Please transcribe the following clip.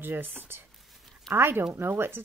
I don't know what to